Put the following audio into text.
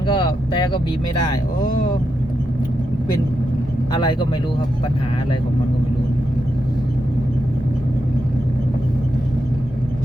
ก็แต่ก็บีบไม่ได้ โอ้ เป็น อะไรก็ไม่รู้ครับ ปัญหาอะไรของมันก็ไม่รู้